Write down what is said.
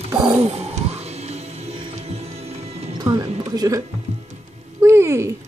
Pane bože. Ui.